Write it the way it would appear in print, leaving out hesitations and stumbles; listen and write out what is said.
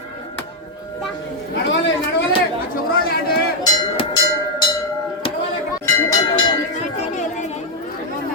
నడవాలి నడవాలి.